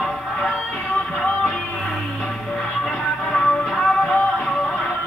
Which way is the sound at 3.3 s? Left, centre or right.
Centre.